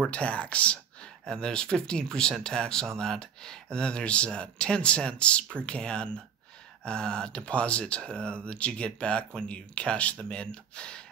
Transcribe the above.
Tax. And there's 15% tax on that. And then there's 10 cents per can deposit that you get back when you cash them in.